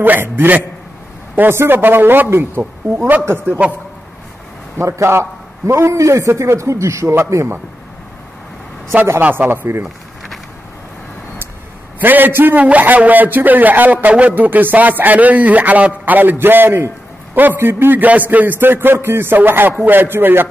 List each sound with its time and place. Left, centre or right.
0.0 s a man's voice: right
3.4 s a man's voice: right
4.7 s a man's voice: right
9.2 s a man's voice: right
12.0 s a man's voice: right